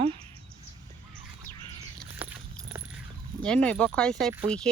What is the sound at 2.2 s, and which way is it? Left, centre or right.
Keys jangling, centre.